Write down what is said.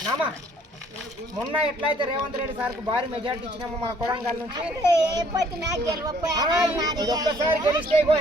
నామా మొన్న ఎట్లయితే రేవంత్ రెడ్డి సార్కు భారీ మెజార్టీ ఇచ్చినామో మా కొడంగల్ నుంచి, ఇది ఒక్కసారి గెలిస్తే ఇగో.